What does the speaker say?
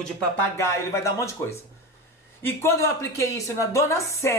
De papagaio, ele vai dar um monte de coisa. E quando eu apliquei isso na Dona Célia,